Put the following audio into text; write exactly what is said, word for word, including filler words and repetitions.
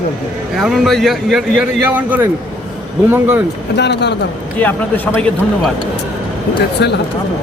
আরমান ভাই, ইয়া ইয়া ইয়া ইয়া অন করেন, broom on করেন। দাঁড়া দাঁড়া দাঁড়া। জি, আপনাদের সবাইকে ধন্যবাদ।